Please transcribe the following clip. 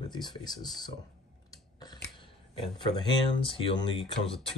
With these faces, so. And for the hands, he only comes with two.